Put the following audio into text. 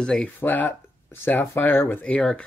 Is a flat sapphire with AR.